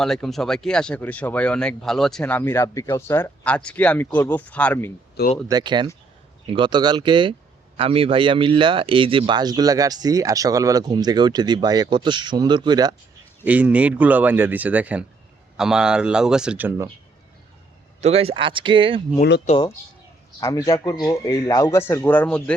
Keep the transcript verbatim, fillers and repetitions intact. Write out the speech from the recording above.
আলাইকুম সবাইকে, আশা করি সবাই অনেক ভালো আছেন। আমি রাব্বি কাউসার। আজকে আমি করব ফার্মিং। তো দেখেন, গতকালকে আমি ভাইয়া মিল্লা এই যে বাঁশগুলা গাড়ছি, আর সকালবেলা ঘুম থেকে উঠে দিই ভাইয়া কত সুন্দর কইরা এই নেটগুলো বান্ধা দিছে, দেখেন আমার লাউ গাছের জন্য। তো গাইস, আজকে মূলত আমি যা করব, এই লাউ গাছের গোড়ার মধ্যে।